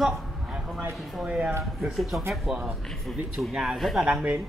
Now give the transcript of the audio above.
Hôm nay chúng tôi được sự cho phép của một vị chủ nhà rất là đáng mến.